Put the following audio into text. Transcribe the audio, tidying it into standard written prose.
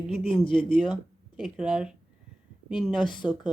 Gidince diyor tekrar Minnoş Sokağı.